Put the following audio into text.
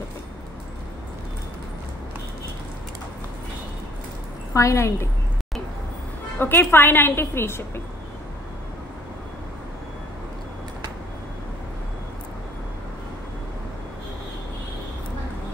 590. Okay, 590 free shipping.